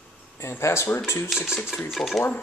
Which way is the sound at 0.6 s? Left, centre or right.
Left.